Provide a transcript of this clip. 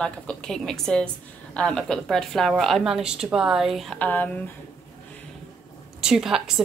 Like, I've got cake mixes, I've got the bread flour. I managed to buy 2 packs of